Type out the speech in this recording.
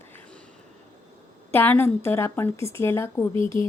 त्यानंतर आपण किसलेला कोबी.